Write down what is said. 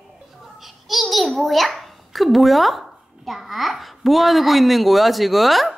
이게 뭐야? 그 뭐야? 나? 뭐 하고 있는 거야 지금?